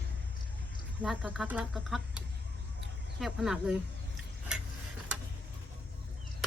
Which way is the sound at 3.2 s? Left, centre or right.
Centre.